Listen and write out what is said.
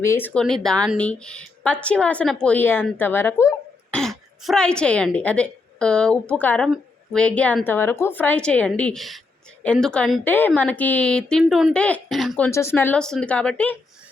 వేసుకొని దాన్ని పచ్చి వాసన పోయేంత వరకు ఫ్రై చేయండి. అదే ఉప్పు కారం వేగేంత వరకు ఫ్రై చేయండి. ఎందుకంటే మనకి తింటుంటే కొంచెం స్మెల్ వస్తుంది కాబట్టి.